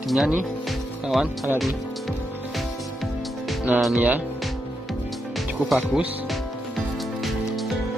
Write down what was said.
Nih kawan, lihat nih. Nah ini ya, cukup bagus.